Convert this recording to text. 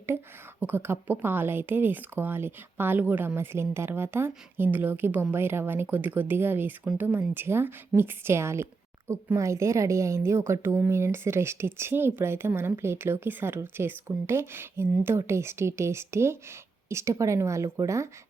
ఒక కప్పు పాలు అయితే వేసుకోవాలి. పాలు కూడా మసిలిన తర్వాత ఇందులోకి బొంబాయి రవ్వని కొద్ది కొద్దిగా వేసుకుంటూ మంచిగా మిక్స్ చేయాలి. ఉప్మా అయితే రెడీ అయింది. ఒక 2 మినిట్స్ రెస్ట్ ఇచ్చి ఇప్పుడైతే మనం ప్లేట్లోకి సర్వ్ చేసుకుంటే ఎంతో టేస్టీ టేస్టీ, ఇష్టపడని వాళ్ళు కూడా.